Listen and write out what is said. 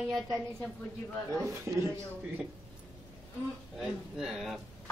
Yata ni sa Fujiwara. Ay, na.